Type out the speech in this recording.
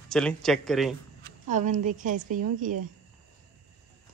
चलें, चेक करें। अब मैंने देखा, इसको यूं किया है।